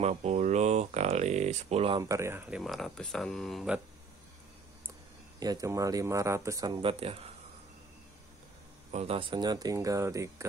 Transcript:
50 kali 10 ampere ya, 500-an watt ya, cuma 500-an watt ya. Voltasenya tinggal 3.